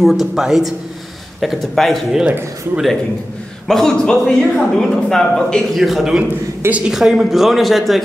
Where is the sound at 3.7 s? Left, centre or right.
Centre.